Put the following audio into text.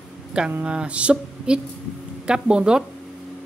Cần Sub X Carbon Rod.